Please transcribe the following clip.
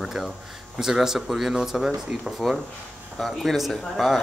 Raquel. Muchas gracias por vernos otra vez y por favor, cuídense. Bye.